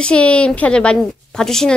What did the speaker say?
편을 많이 봐주시는.